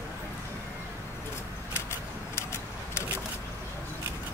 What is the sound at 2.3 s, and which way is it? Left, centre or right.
Vehicle, left.